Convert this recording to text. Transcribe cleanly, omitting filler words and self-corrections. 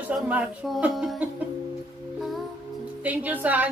So much. Thank you sa